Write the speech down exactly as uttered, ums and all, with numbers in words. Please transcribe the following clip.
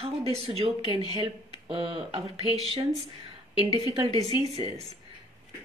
How this Sujok can help uh, our patients in difficult diseases.